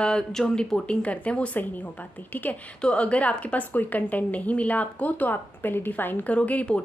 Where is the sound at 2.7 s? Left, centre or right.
Centre.